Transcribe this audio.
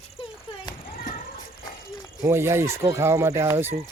હું અહીંયા હિંચકો ખાવા માટે આવ્યો છું.